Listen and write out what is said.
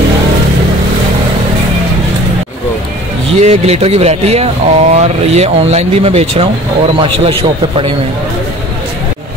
ये ग्लिटर की वैरायटी है और ये ऑनलाइन भी मैं बेच रहा हूँ और माशाल्लाह शॉप पे पड़े हुए हैं।